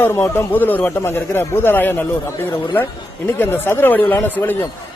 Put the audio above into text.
மாவட்டம் பூதலூர் வட்டம் அங்க இருக்கிற பூதராய நல்லூர் அப்படிங்கிற ஊர்ல இன்னைக்கு அந்த சதுர வடிவிலான சிவலிங்கம்.